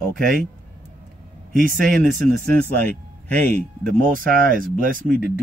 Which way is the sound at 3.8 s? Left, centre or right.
Right.